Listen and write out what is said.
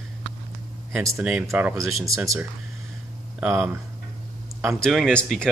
Hence the name throttle position sensor. I'm doing this because